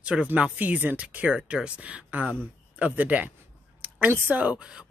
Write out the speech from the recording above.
sort of malfeasant characters of the day. And so